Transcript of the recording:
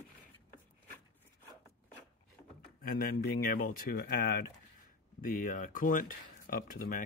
And then being able to add the coolant up to the max.